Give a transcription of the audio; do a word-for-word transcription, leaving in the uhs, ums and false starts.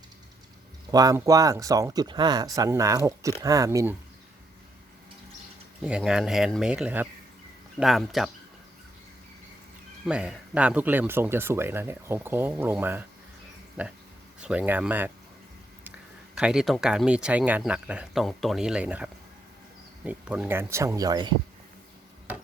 ความกว้าง สองจุดห้า สันหนา หกจุดห้า มิล เนี่ยงาน handmade เลยครับ ด้ามจับ แหมด้ามทุกเล่มทรงจะสวยนะเนี่ยโค้งๆลงมานะสวยงามมาก ใครที่ต้องการมีดใช้งานหนักนะต้องตัวนี้เลยนะครับ นี่ผลงานช่างหย่อย